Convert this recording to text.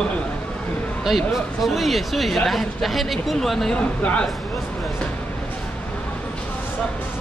طيب شوية شوية، دحين كله أنا يروح. تعال.